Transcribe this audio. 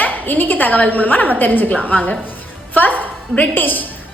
இன்னைக்கு தகவல் மூலமா நம்ம தெரிஞ்சுக்கலாம் வாங்க. First, British.